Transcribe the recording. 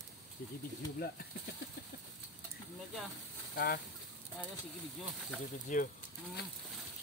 Sige video bala. Ano dya? Ha? Ay, sige video. Sige video.